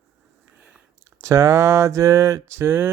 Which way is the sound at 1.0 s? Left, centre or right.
Right.